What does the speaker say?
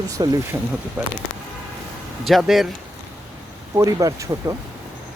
Solution হতে পারে। যাদের পরিবার ছোট।